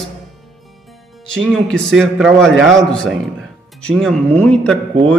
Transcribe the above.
Tinham que ser trabalhados ainda. Tinha muita coisa.